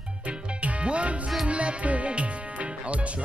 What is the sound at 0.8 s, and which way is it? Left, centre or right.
Music, right.